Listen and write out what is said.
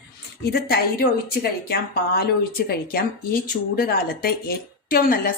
ഇത് തൈര് ഒഴിച്ച് കഴിക്കാം, പാലൊഴിച്ച് കഴിക്കാം. ഈ ചൂട് കാലത്ത് ഏറ്റവും നല്ല